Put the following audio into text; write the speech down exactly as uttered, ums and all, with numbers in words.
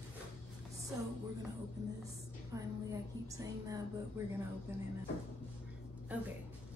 So we're gonna open this. Finally, I keep saying that, but we're gonna open it now. Okay.